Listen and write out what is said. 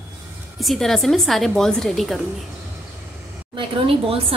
इसी तरह से मैं सारे बॉल्स रेडी करूँगी। Macaroni balls.